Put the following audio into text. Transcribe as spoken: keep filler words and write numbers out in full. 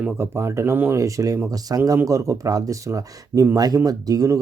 ఒక పట్టణము, యెరూషలేము ఒక సంఘం కొరకు ప్రార్థిస్తున్నా. నీ మహిమ దిగును.